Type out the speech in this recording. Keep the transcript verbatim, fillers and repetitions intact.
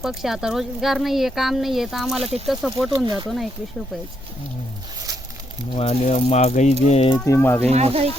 पक्ष आता रोजगार नाही आहे, काम नाही आहे, तर आम्हाला तितकं सपोर्ट होऊन जातो ना एकवीस रुपयाचं. आणि महागाई जी आहे ती महागाई. महागाई.